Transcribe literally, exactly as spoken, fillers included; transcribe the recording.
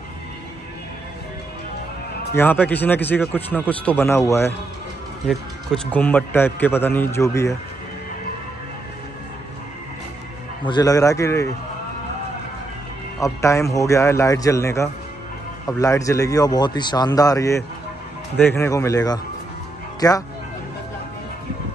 यहाँ पे किसी ना किसी का कुछ ना कुछ तो बना हुआ है। ये कुछ गुम्बद टाइप के, पता नहीं जो भी है। मुझे लग रहा है कि अब टाइम हो गया है लाइट जलने का। अब लाइट जलेगी और बहुत ही शानदार ये देखने को मिलेगा। क्या?